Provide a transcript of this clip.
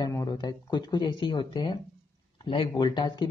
Mode होता है। कुछ कुछ ऐसी होते हैं लाइक वोल्टास के।